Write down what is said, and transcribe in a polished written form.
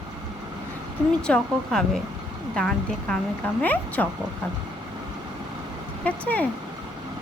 তুমি চকো খাবে, দাঁত দিয়ে কামে কামে চকো খাবে, ঠিক আছে?